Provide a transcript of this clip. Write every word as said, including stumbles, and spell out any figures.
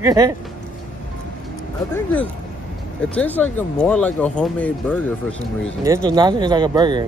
I think this, it tastes like a more like a homemade burger for some reason. This does not taste like a burger.